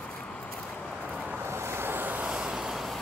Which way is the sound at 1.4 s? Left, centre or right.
Right.